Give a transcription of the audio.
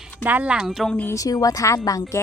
ด้านหลังตรงนี้ชื่อว่าธาตุบางแก้